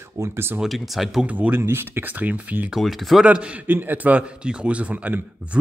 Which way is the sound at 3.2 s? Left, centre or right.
Right.